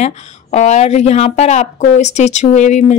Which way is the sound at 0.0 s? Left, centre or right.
Left.